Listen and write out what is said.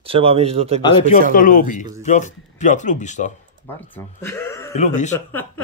Trzeba mieć do tego Ale Piotr to lubi. Piotr, lubisz to? Bardzo. Lubisz?